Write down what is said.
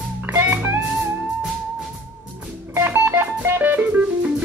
(no speech)